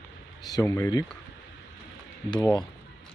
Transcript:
Сьомий рік. 2.